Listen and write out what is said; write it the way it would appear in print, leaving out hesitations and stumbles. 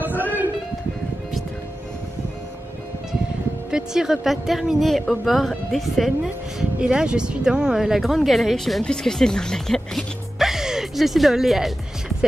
Putain. Petit repas terminé au bord des Seines. Et là je suis dans la grande galerie, je sais même plus ce que c'est le nom de la galerie. Je suis dans les Halles.